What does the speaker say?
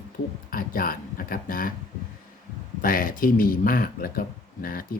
ทุกอาจารย์นะครับนะ แต่ที่มีมากแล้วก็นะที่